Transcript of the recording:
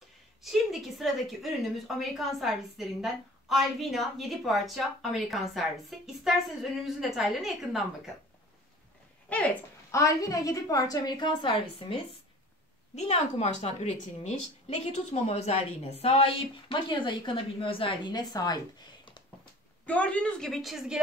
Şimdiki sıradaki ürünümüz Amerikan servislerinden Alvina 7 parça Amerikan servisi. İsterseniz ürünümüzün detaylarına yakından bakalım. Evet, Alvina 7 parça Amerikan servisimiz linen kumaştan üretilmiş, leke tutmama özelliğine sahip, makinede yıkanabilme özelliğine sahip. Gördüğünüz gibi çizgiler